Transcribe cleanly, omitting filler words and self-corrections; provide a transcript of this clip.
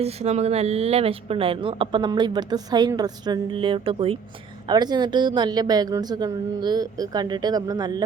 ശേഷം നമുക്ക് നല്ല വിശപ്പുണ്ടായിരുന്നു. അപ്പോൾ നമ്മൾ ഇവിടുത്തെ സൈൻ റെസ്റ്റോറൻറ്റിലോട്ട് പോയി. അവിടെ ചെന്നിട്ട് നല്ല ബാക്ക്ഗ്രൗണ്ട്സ് ഒക്കെ കണ്ടിട്ട് നമ്മൾ നല്ല.